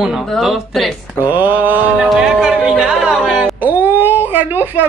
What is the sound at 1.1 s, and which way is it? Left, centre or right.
Speech, right.